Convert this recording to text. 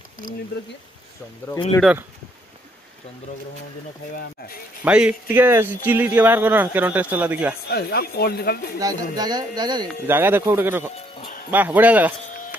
Team leader. ଚନ୍ଦ୍ରଗ୍ରହଣ ଦିନ ଖାଇବା। ଭାଇ, ଟିକେ ଚିଲି ଟିକେ ବାହାର କର, କେରମ ଟେଷ୍ଟ ହେଲା ଦେଖିବା। ଜାଗା ଦେଖ ଗୋଟେ ରଖ। ବାह, ବଢିଆ ଜାଗା।